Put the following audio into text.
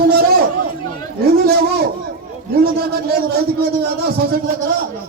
నీళ్లు లేవు, నీళ్లు దొరకట్లేదు రైతుకు వేదిక సొసైటీ దగ్గర.